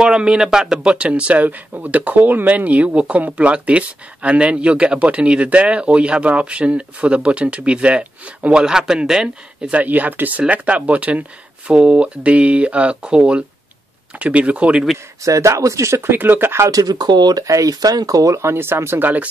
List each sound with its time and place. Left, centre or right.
0.0 s speech: centre
9.8 s speech: right
15.2 s speech: right
16.1 s speech: right
16.6 s speech: right
18.4 s speech: right